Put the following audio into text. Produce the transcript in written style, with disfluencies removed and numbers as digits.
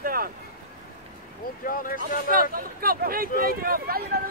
Staan. Rond Jan, herstellen. Andere kant, breed, breed eraf.